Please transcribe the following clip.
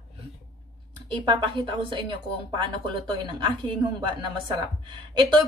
Ipapakita ko sa inyo kung paano ko lutuin ang aking humba na masarap. Ito.